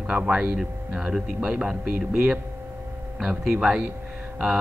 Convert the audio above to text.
ការវាយឫសទី3បានពីររបៀបវិធីវាយ។